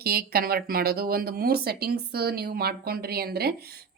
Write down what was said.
ಹೇಗೆ ಕನ್ವರ್ಟ್ ಮಾಡೋದು, ಒಂದು ಮೂರು ಸೆಟ್ಟಿಂಗ್ಸ್ ನೀವು ಮಾಡ್ಕೊಂಡ್ರಿ ಅಂದರೆ.